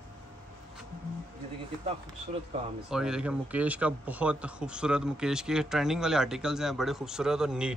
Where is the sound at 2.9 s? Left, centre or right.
Centre.